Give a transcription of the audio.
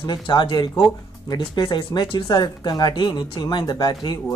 Charge ஏறிக்கும். இந்த display சைஸுமே சிறுசாக இருக்கங்காட்டி நிச்சயமாக இந்த பேட்டரி.